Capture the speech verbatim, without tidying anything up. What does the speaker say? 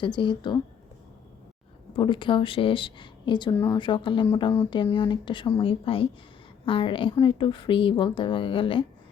যেহেতু পরীক্ষাও শেষ, এই জন্য সকালে মোটামুটি আমি অনেকটা সময়ই পাই, আর এখন একটু ফ্রি বলতে গেলে।